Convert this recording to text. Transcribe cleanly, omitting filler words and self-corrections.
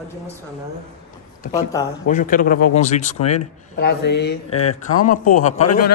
Pode emocionar. Boa tarde. Hoje eu quero gravar alguns vídeos com ele. Prazer. É, calma, porra. Para de olhar.